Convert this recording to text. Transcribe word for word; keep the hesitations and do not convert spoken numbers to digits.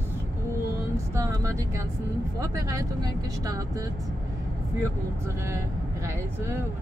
Und da haben wir die ganzen Vorbereitungen gestartet für unsere Reise.